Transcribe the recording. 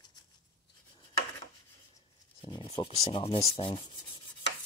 So you're focusing on this thing.